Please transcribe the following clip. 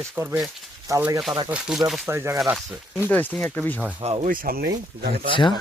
করবে, তার লেগে তারা একটা সুব্যবস্থা এই জায়গায় রাখছে। ইন্টারেস্টিং একটা বিষয়। হ্যাঁ, ওই সামনেই জায়গাটা। আচ্ছা।